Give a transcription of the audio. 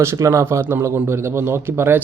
പശുക്കളാണ് ആ ഭാഗത്ത് നമ്മൾ കൊണ്ടുവരുന്നത്. അപ്പോൾ നോക്കി പറയാം.